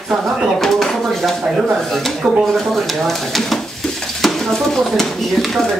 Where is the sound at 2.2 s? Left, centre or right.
Centre.